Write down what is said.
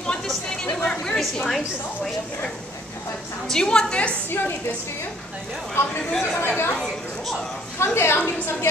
Want this thing anywhere? Where is he? Do you want this? You don't need this, do you? I know. I'm gonna move it when I go. Come down because I'm getting.